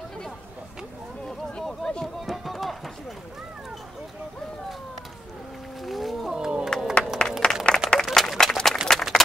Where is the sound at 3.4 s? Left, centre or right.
Centre.